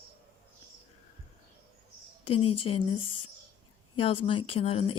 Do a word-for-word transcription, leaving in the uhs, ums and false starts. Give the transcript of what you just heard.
Deneyeceğiniz yazma kenarını.